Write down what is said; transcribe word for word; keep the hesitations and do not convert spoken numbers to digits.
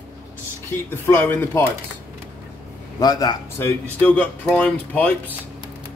Just keep the flow in the pipes like that. So you've still got primed pipes.